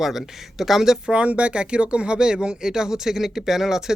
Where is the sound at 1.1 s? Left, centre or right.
Right.